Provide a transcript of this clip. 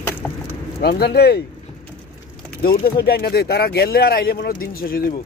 রমজান রে দৌড়তে সব যাই না দে, তারা গেলে আর আইলে মনে হয় দিন শেষ হয়ে যাবো।